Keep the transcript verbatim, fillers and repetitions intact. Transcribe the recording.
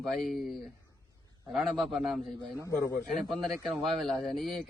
ભાઈ રાણા બાપા નામ છે એ ભાઈનું. બરોબર છે. એને પંદર એકર વાવેલા છે અને એ.